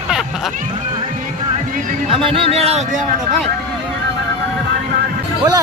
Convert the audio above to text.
આમાં નહીં મેળાવો દેવાનો ભાઈ. ઓલા.